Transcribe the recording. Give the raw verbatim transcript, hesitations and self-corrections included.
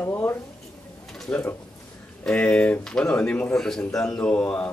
Favor. Claro. Eh, bueno, venimos representando a